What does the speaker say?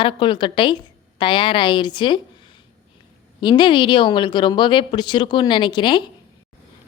காரக்கொழுக்கட்டை தயாராகிருச்சு. இந்த வீடியோ உங்களுக்கு ரொம்பவே பிடிச்சிருக்குன்னு நினைக்கிறேன்.